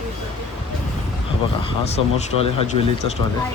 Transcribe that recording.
हा बघा, हा समोर स्टॉल आहे, हा ज्वेलरीचा स्टॉल आहे.